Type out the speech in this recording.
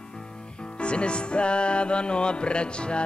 Se ne stavano abbracciati.